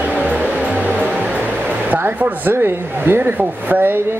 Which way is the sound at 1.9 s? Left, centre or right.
Right.